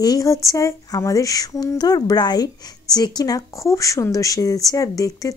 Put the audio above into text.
এই হচ্ছে আমাদের সুন্দর ব্রাইড, যে কিনা খুব সুন্দর সেজেছে আর দেখতে।